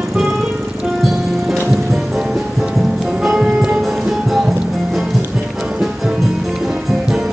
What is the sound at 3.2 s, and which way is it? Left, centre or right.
Music, centre.